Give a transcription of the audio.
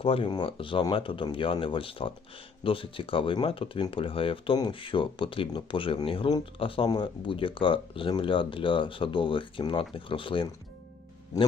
Акваріума за методом Діани Вальстад. Досить цікавий метод, він полягає в тому, що потрібно поживний ґрунт, а саме будь-яка земля для садових кімнатних рослин. Не